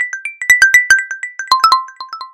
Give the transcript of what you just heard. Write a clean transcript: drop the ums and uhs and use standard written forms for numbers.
(no speech)